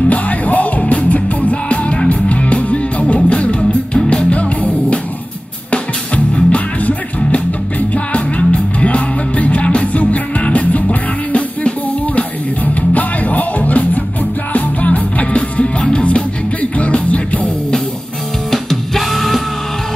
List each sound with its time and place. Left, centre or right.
0.1 s music: left
12.9 s music: left
18.5 s music: centre